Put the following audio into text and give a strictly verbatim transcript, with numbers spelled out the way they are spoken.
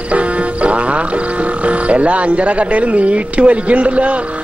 ആഹാ, എല്ലാ അഞ്ചര കട്ടയിലും നീട്ടി വലിക്കണ്ടല്ലോ.